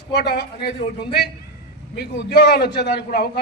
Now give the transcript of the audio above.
కోట అనేది ఒకటి ఉంది. మీకు ఉద్యోగాలు వచ్చేదానికి కూడా అవకాశం.